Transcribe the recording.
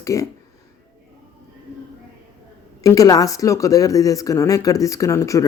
ఇంకా లాస్ట్లో ఒక దగ్గర తీసేసుకున్నాను. ఎక్కడ తీసుకున్నాను చూడండి.